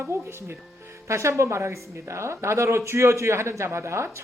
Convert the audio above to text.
계십니다. 다시 한번 말하겠습니다. 나더러 주여 주여 하는 자마다.